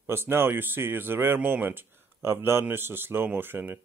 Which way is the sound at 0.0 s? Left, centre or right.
Right.